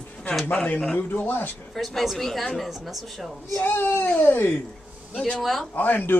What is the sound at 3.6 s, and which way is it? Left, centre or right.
Speech, left.